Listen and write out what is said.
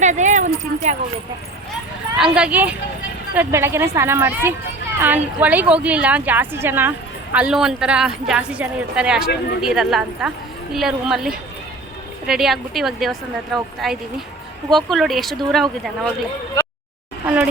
ಅದೇ ಒಂದು ಚಿಂತೆ ಆಗೋಗೈತೆ. ಹಂಗಾಗಿ ಇವತ್ತು ಬೆಳಗ್ಗೆನೇ ಸ್ನಾನ ಮಾಡಿಸಿ ಒಳಗೆ ಹೋಗಲಿಲ್ಲ. ಜಾಸ್ತಿ ಜನ, ಅಲ್ಲೂ ಒಂಥರ ಜಾಸ್ತಿ ಜನ ಇರ್ತಾರೆ, ಅಷ್ಟೊಂದು ಇದಿರಲ್ಲ ಅಂತ ಇಲ್ಲೇ ರೂಮಲ್ಲಿ ರೆಡಿ ಆಗಿಬಿಟ್ಟು ಇವಾಗ ದೇವಸ್ಥಾನದ ಹತ್ರ ಹೋಗ್ತಾ ಇದ್ದೀವಿ. ಗೋಕುಲ್ ನೋಡಿ ಎಷ್ಟು ದೂರ ಹೋಗಿದ್ದಾನೆ ಅವಾಗಲೇ. ಅಲ್ಲಿ ನೋಡಿ.